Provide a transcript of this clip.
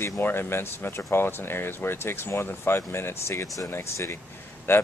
More immense metropolitan areas where it takes more than 5 minutes to get to the next city. That